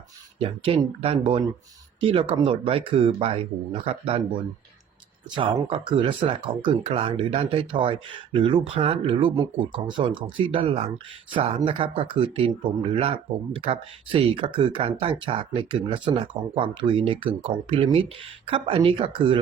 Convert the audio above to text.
อย่างเช่น ด้านบนที่เรากำหนดไว้คือใบหูนะครับ ด้านบน 2 ก็คือลักษณะของกึ่งกลางหรือด้านท้ายทอย หรือรูป heart หรือรูปมงกุฎของโซนของซีกด้านหลัง3นะครับก็คือตีนผมหรือรากผมนะครับ4ก็คือการตั้งฉากในกึ่งลักษณะของความทุยในกึ่งของพีระมิดครับอันนี้ก็คือ